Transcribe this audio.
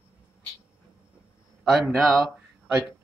I'm now, I.